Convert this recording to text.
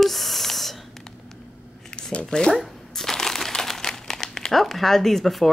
Same flavor. Oh, had these before.